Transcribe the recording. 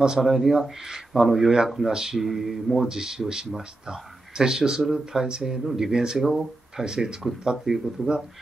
さらには予約なしも実施をしました。接種する体制の利便性を体制作ったということが。